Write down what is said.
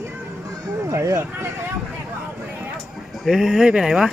ไหนอ่ะ เฮ้ย ไปไหนวะ